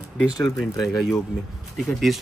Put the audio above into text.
Digital print रहेगा योग में, ठीक है। डिजिटल।